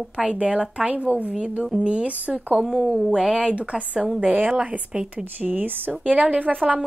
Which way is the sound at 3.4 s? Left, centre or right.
Right.